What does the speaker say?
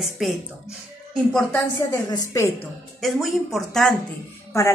Respeto. Importancia del respeto. Es muy importante para